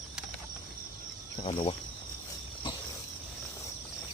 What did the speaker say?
อันเหรอวะ